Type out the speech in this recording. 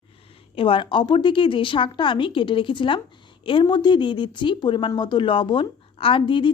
এবার অপরদিকে যে শাকটা আমি কেটে রেখেছিলাম এর মধ্যে দিয়ে দিচ্ছি পরিমাণ মতো লবণ আর দিয়ে দিচ্ছি।